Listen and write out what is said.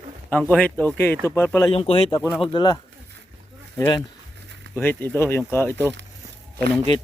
Ang kuhit, okay. Ito pa pala yung kuhit. Ako na magdala. Ayan. Kuhit ito, yung ito. Panungkit.